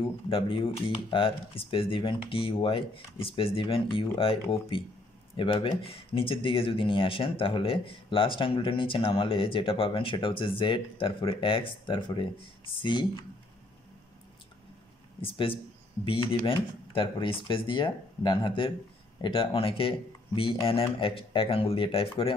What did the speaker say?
WER space দিবেন, TY space দিবেন, UIOP। এভাবে নিচের দিকে যদি নিয়ে আসেন তাহলে লাস্ট আঙ্গুলটা নিচে নামালে যেটা পাবেন সেটা হচ্ছে জেড, তারপরে এক্স, তারপরে C, space B দিবেন, তারপরে স্পেস দিয়া ডান হাতের, এটা অনেকে BNM এক আঙ্গুল দিয়ে টাইপ করে।